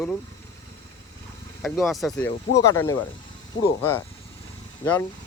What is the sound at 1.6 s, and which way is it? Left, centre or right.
Speech, centre.